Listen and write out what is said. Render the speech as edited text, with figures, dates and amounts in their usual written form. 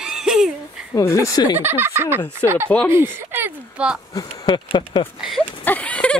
What is this thing? Set of plums. It's but.